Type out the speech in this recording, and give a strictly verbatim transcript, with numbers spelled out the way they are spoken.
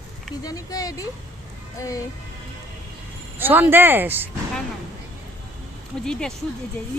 কি জানি কয় এডি এই সন্দেশ। ওই যে এটা সুজি যে।